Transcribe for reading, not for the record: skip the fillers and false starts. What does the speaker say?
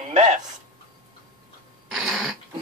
Mess.